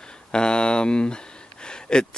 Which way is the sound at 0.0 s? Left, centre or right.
Centre.